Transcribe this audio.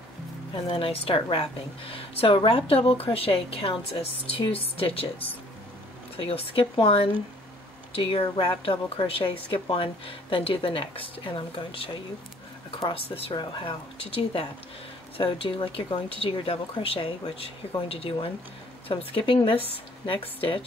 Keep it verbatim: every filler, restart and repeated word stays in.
And then I start wrapping. So a wrap double crochet counts as two stitches. So you'll skip one, do your wrap double crochet, skip one, then do the next. And I'm going to show you across this row how to do that. So do like you're going to do your double crochet, which you're going to do one. So I'm skipping this next stitch.